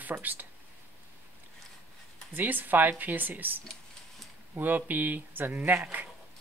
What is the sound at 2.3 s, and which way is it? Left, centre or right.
Speech, right.